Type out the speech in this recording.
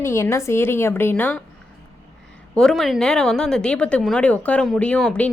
நீங்கள் என்ன செய்கிறீங்க அப்படின்னா, 1 மணி நேரம் வந்து அந்த தீபத்துக்கு முன்னாடி உட்கார முடியும் அப்படின்னு.